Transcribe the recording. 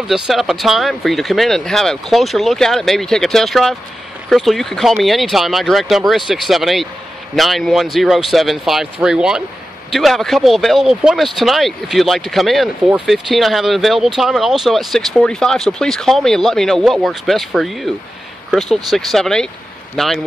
To set up a time for you to come in and have a closer look at it, maybe take a test drive. Crystal, you can call me anytime. My direct number is 678-910-7531. Do have a couple available appointments tonight if you'd like to come in. At 4:15 I have an available time, and also at 6:45. So please call me and let me know what works best for you. Crystal, 678-910.